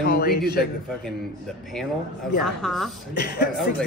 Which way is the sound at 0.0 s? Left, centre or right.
Left.